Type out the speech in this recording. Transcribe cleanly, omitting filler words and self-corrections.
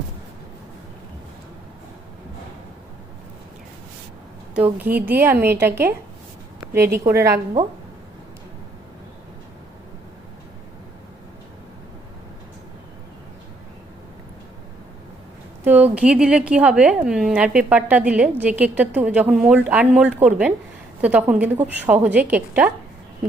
তো ঘি দিয়ে আমি এটাকে রেডি করে রাখবো। তো ঘি দিলে কি হবে, আর পেপারটা দিলে যে কেকটা যখন আনমোল্ড করবেন তো তখন কিন্তু খুব সহজে কেকটা।